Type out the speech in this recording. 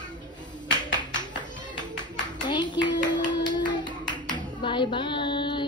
Thank you. Bye-bye.